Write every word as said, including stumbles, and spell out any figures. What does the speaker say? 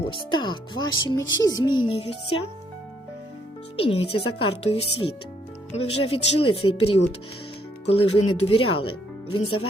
Ось так, ваші мечі змінюються. Змінюються за картою світ. Ви вже віджили цей період, коли ви не довіряли. Він завершився.